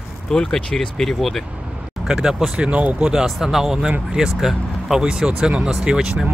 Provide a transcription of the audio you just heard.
Только через переводы. Когда после Нового года Астана Өнім резко повысил цену на сливочное